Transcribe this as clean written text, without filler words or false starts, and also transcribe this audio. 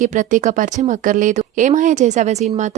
ప్రత్యేక పరిచయం అక్కర్లేదు. ఏమాయ చేసావే సినిమాతో.